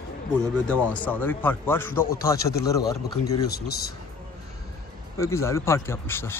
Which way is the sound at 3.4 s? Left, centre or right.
Left.